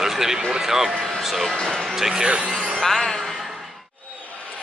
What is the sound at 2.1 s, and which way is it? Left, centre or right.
Speech, right.